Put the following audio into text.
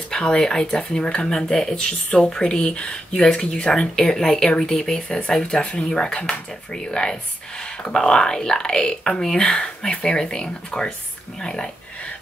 Palette, I definitely recommend it. It's just so pretty. You guys could use that on like everyday basis. I definitely recommend it for you guys. Talk about highlight. I mean, my favorite thing, of course, I mean, highlight.